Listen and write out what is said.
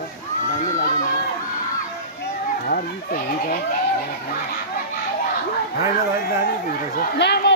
दामी लाग्यो मलाई। हार जित त हुन्छ। फाइनल अलिक दामी हुँदैछ।